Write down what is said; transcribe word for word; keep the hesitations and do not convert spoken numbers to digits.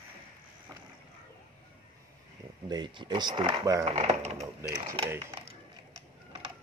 ដេកជាអីស្ទូចបាននៅដេកជាអី។